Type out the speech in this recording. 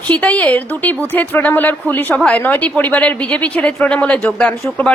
সিতাইয়ের দুটি বুথে তৃণমূলের খুলি সভায় 9টি পরিবারের বিজেপি ছেড়ে তৃণমূলে যোগদান। শুক্রবার।